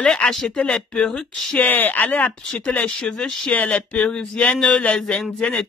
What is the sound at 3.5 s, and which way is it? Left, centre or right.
Speech, left.